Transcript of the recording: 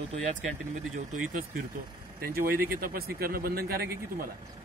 जेवतो, याच कॅन्टीनमध्ये जेवतो, इथंच फिरतो. त्यांची वैद्यकीय तपासणी करणं बंधनकारक आहे की तुम्हाला?